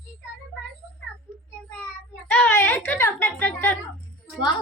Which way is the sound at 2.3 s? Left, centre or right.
Left.